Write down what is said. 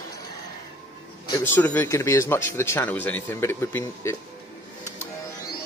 It was sort of going to be as much for the channel as anything, but it would be.